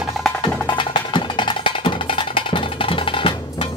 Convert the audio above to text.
(no speech)